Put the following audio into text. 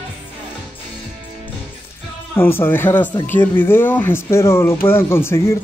Vamos a dejar hasta aquí el video, espero lo puedan conseguir.